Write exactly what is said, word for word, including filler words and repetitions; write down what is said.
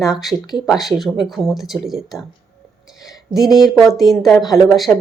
নাক সিটকে পাশের রুমে ঘুমোতে চলে যেতাম। দিনের পর দিন তার ভালোবাসা।